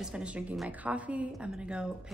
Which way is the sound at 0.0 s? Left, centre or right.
Centre.